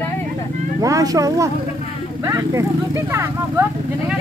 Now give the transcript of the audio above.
Masya Allah. Mbak, Oke. Monggo jenengan.